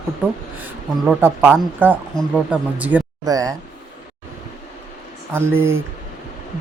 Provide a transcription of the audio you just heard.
ಬಿಟ್ಟು ಒಂದು ಲೋಟ ಪಾನಕ, ಒಂದು ಲೋಟ ಮಜ್ಜಿಗೆ ಅಲ್ಲಿ.